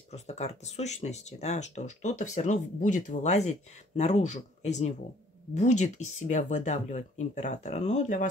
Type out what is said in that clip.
Просто карта сущности, да, что что-то все равно будет вылазить наружу из него, будет из себя выдавливать императора. Но для вас